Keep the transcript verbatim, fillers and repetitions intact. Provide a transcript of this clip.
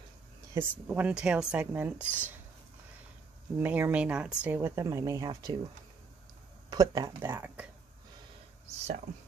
His one tail segment may or may not stay with him. I may have to put that back. So.